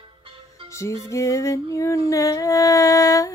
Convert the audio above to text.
She's giving you now.